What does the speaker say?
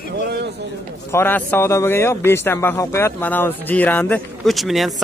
Qorasi savdo bo'lgan yo'q, 5 dan baho qo'yapti. Mana bu jiyrandi 3 million.